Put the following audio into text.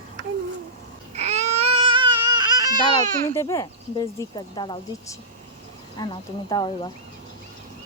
দাঁড়াও, তুমি দেবে? বেশ দিক, দাঁড়াও দিচ্ছি। হ্যাঁ না, তুমি দাও এবার।